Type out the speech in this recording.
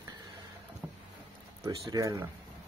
То есть реально.